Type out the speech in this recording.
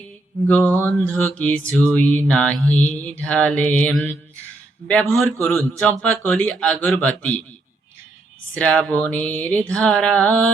গন্ধ কিছুই নাহি ঢালে। ব্যবহার করুন চম্পাকলি আগরবাতি। শ্রাবণের ধারা।